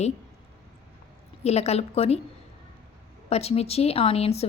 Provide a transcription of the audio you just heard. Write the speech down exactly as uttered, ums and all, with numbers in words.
ఇలా కలుపుకొని పచ్చిమిర్చి, ఆనియన్స్.